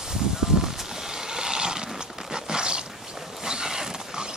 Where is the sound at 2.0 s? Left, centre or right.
Right.